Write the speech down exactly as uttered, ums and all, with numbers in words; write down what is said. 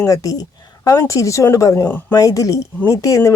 കത്തി. അവൻ ചിരിച്ചുകൊണ്ട് പറഞ്ഞു, മൈഥിലി, മിത്തി എന്ന്.